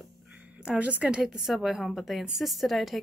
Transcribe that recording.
I was just gonna take the subway home, but they insisted I take